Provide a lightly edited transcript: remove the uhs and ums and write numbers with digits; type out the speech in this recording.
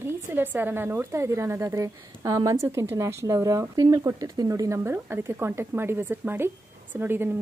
Resellers ಯಾರನ್ನ ನೋಡ್ತಾ ಇದ್ದೀರಾ ಅನ್ನೋದಾದರೆ ಮನ್ಸುಖ್ ಇಂಟರ್ನ್ಯಾಷನಲ್ ಅವರ ಸ್ಕ್ರೀನ್ ಮೇಲೆ ಕೊಟ್ಟಿರ್ತೀನಿ ನೋಡಿ ನಂಬರು, ಅದಕ್ಕೆ ಕಾಂಟ್ಯಾಕ್ಟ್ ಮಾಡಿ ವಿಸಿಟ್ ಮಾಡಿ. ಸೊ ನೋಡಿ, ಇದು.